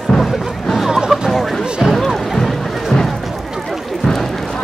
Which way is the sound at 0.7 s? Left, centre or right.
Centre.